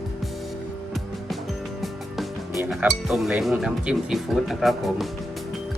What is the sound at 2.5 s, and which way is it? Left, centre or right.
Speech, centre.